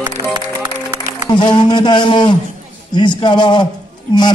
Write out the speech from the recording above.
Bronzovú medailu získava.